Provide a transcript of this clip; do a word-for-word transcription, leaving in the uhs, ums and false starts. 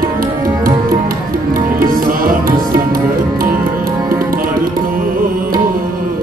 مل سادھ سنگت ہر۔